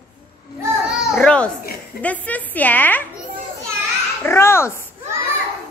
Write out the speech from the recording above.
Rose. This is a rose.